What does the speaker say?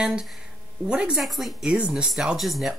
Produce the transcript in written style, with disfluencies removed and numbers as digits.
And what exactly is Nostalgia's net